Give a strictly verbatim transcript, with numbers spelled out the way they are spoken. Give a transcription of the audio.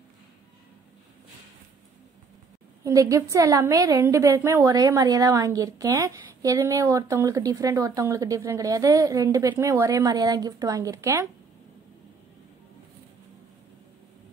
இந்த கிஃப்ட்ஸ் எல்லாமே ரெண்டு பேருக்குமே ஒரே மாதிரியே தான் வாங்கியிருக்கேன். எதுவுமே ஒருத்தவங்களுக்கு டிஃப்ரெண்ட் ஒருத்தவங்களுக்கு டிஃப்ரெண்ட் கிடையாது. ரெண்டு பேருக்குமே ஒரே மாதிரியே தான் கிஃப்ட் வாங்கியிருக்கேன்.